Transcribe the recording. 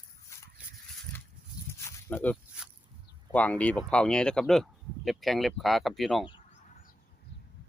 หน้าเอิก กว้างดี บักพร้าวใหญ่นะครับเด้อ เล็บแข้งเล็บขาครับพี่น้อง